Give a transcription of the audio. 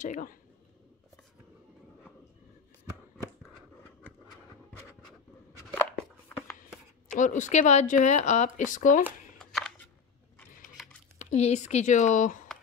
जाएगा। और उसके बाद जो है आप इसको, ये इसकी जो